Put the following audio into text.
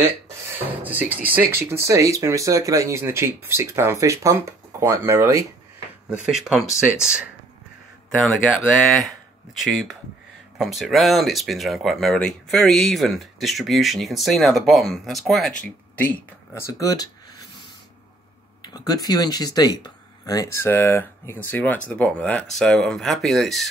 It to 66. You can see it's been recirculating using the cheap £6 fish pump quite merrily. The fish pump sits down the gap there. The tube pumps it round. It spins around quite merrily. Very even distribution. You can see now the bottom. That's quite actually deep. That's a good few inches deep. And it's you can see right to the bottom of that. So I'm happy that it's